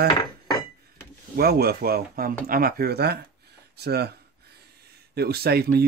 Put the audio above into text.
Well worthwhile. I'm happy with that. So it will save me